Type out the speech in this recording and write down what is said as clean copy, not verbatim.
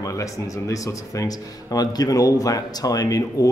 My lessons and these sorts of things. And I'd given all that time in